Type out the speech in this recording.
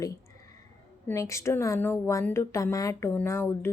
Next ನಾನು ಒಂದು ಟೊಮ್ಯಾಟೋನ ಉದ್ದು.